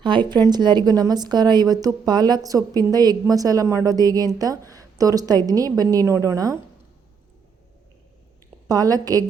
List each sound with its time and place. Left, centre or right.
0.0 s a woman's voice: centre
8.6 s a woman's voice: centre